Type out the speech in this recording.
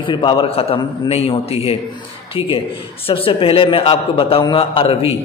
फिर पावर ख़त्म नहीं होती है। ठीक है, सबसे पहले मैं आपको बताऊंगा अरवी।